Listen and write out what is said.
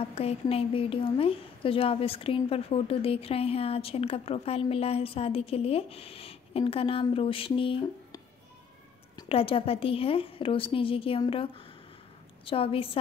आपका एक नई वीडियो में। तो जो आप स्क्रीन पर फ़ोटो देख रहे हैं, आज इनका प्रोफाइल मिला है शादी के लिए। इनका नाम रोशनी प्रजापति है। रोशनी जी की उम्र 24।